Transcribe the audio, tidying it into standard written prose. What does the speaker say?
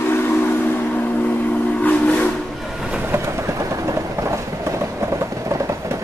(no speech)